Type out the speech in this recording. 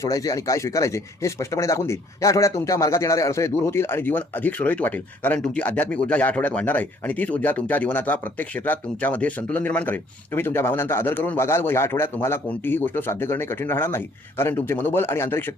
सोडायचे आणि काय स्वीकारायचे हे स्पष्टपणे दाखवून देईल. या आठवड्यात तुमच्या मार्गात येणारे अडथळे दूर होतील आणि जीवन अधिक सुरळीत वाटेल, कारण तुमची आध्यात्मिक ऊर्जा या आठवड्यात वाढणार आहे आणि तीच ऊर्जा तुमच्या जीवनाचा प्रत्येक क्षेत्रात तुमच्यामध्ये संतुलन निर्माण करेल. तुम्ही तुमच्या भावनांचा आदर करून वागाल व या आठवड्यात तुम्हाला कोणतीही गोष्ट साध्य करणे कठीण राहणार नाही, कारण तुमचे मनोबल आणि आंतरिक शक्ती.